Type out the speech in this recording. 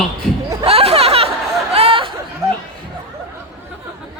Knock.